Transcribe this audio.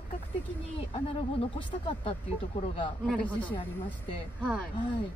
本格的にアナログを残したかったっていうところが私自身ありまして、はい。はい。